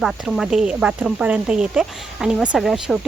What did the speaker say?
बाथरूमपर्यंत येते आणि मग सगळ्यात शेवटी.